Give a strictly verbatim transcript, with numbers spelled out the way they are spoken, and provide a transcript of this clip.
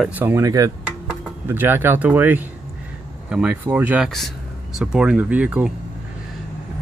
Right, so I'm gonna get the jack out the way. Got my floor jacks supporting the vehicle.